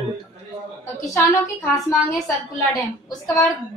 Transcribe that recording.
तो किसानों की खास मांग है सरकुला डैम, उसके बाद।